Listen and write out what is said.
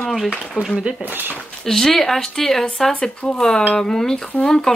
Manger, faut que je me dépêche. J'ai acheté ça, c'est pour mon micro-ondes quand